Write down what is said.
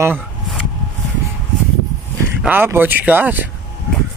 A počkat.